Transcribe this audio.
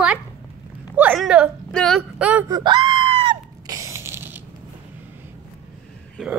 What? What in the? Ah!